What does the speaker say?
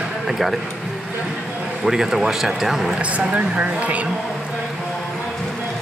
I got it. What do you got to wash that down with? A Southern Hurricane.